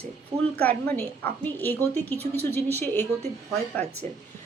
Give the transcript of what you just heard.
Fool card মানে আপনি এগোতে, কিছু কিছু জিনিসে এগোতে ভয় পাচ্ছেন।